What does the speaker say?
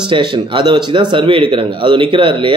Station, அதை வச்சு தான் சர்வே எடுக்கிறாங்க. அது நிற்கிறார் இல்லையா?